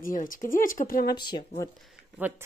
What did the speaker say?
Девочка, девочка прям вообще, вот.